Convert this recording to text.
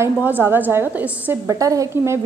Time बहुत ज़्यादा जाएगा, तो इससे बेटर है कि मैं।